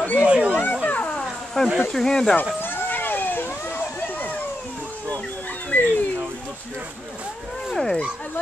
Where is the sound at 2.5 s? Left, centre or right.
Left.